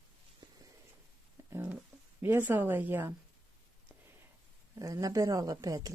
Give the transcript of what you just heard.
В'язала я, набирала петлі.